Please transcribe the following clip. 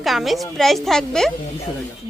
Kameez, price থাকবে।